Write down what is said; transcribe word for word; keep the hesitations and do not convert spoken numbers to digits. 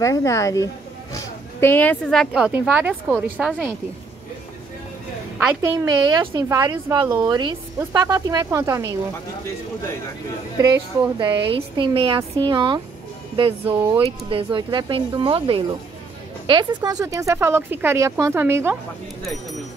Verdade. Tem esses aqui, ó, tem várias cores, tá, gente? Aí tem meias, tem vários valores. Os pacotinhos é quanto, amigo? A partir de três por dez, né, meia? três por dez. Tem meia assim, ó. dezoito, dezoito, depende do modelo. Esses conjuntinhos você falou que ficaria quanto, amigo? A partir de dez também.